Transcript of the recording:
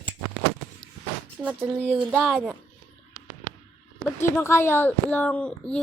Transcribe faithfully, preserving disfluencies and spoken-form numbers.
มันจะยืนได้เนี่ย เมื่อกี้น้องข้าวลองยืน